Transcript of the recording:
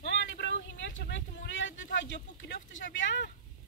مامانی برو هیمیل چه ریت موری دو تا جپو کلفتش بیا.